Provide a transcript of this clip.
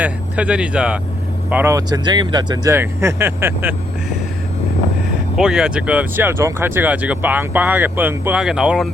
터전이자 바로 전쟁입니다. 전쟁. 고기가 지금 씨알 좋은 칼치가 지금 빵빵하게 뻥뻥하게 나오는.